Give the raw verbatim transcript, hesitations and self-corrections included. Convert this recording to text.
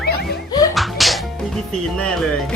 นี่พี่ซีนแน่เลย